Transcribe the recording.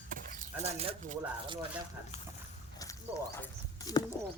อันนั้นแล้วถูหลามันว่าแล้วขัน มันบ่ออกเลย มันบ่ออก